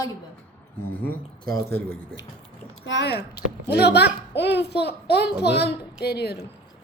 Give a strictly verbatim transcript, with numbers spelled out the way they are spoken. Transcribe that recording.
Gibi. Hı hı. Kağıt helva gibi. Yani buna ben on puan, on puan veriyorum.